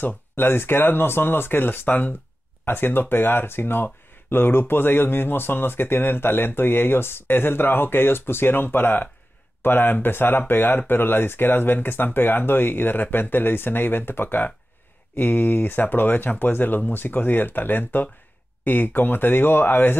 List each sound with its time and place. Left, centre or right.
0.0 s speech: left